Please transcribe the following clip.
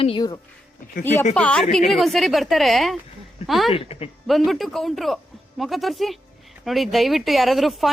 ಇವರು ಈ ಅಪ್ಪ 6 ತಿಂಗಳಿಗೆ ಒಂದ್ಸರಿ ಬರ್ತಾರೆ. ಹಾ, ಬಂದ್ಬಿಟ್ಟು ಕೌಂಟ್ರು ಮುಖ ತೋರಿಸಿ ನೋಡಿ. ದಯವಿಟ್ಟು ಯಾರಾದ್ರೂ.